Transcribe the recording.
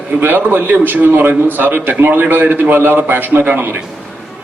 വേറൊരു വലിയ വിഷയം എന്ന് പറയുന്നത്, സാറ് ടെക്നോളജിയുടെ കാര്യത്തിൽ വല്ലാതെ പാഷനേറ്റ് ആണെന്ന് പറയും.